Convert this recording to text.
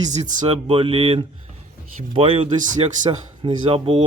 Це, блін. Хіба його десь якся нельзя було.